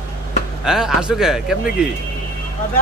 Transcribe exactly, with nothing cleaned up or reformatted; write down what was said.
হ্যাঁ আসো কে কেমনে কি?